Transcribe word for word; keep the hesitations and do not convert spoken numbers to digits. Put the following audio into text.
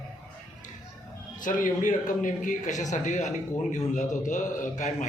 Sir, एवढी रक्कम नेमकी कशासाठी आणि कोण घेऊन जात होतं, अ, काय माहिती?